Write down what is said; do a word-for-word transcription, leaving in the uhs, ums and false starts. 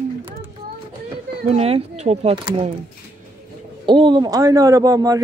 Bu ne? Top atma oyunu. Oğlum aynı arabam var.